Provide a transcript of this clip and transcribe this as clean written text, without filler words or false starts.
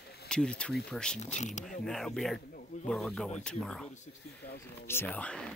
2 to 3 person team, and that'll be where we're going tomorrow. So.